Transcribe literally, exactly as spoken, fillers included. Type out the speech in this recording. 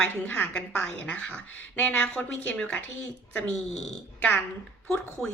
มายถึงห่างกันไปนะคะ ในอนาคตมีเกณฑ์มีโอกาสที่จะมีการพูดคุย